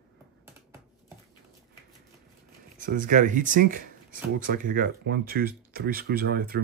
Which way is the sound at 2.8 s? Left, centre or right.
Right.